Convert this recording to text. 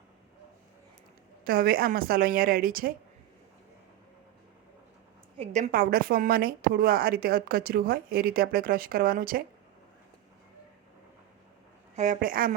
તો હવે આ મસાલો અહીંયા રેડી છે. એકદમ પાવડર ફોર્મમાં નહીં, થોડું આ રીતે અધકચરું હોય એ રીતે આપણે ક્રશ કરવાનું છે. હવે આપણે આ